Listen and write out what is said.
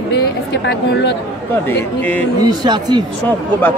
Èske pa gen yon lòt teknik pou nou? Inisyativ. Se yon gwo batay.